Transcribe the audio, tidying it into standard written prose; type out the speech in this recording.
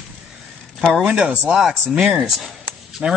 Power windows, locks, and mirrors. Memory.